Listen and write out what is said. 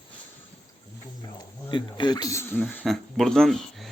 Evet, üstüne. Heh, buradan.